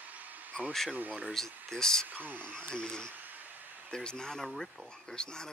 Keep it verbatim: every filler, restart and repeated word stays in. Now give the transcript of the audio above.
Ocean water's this calm. I mean, there's not a ripple. There's not a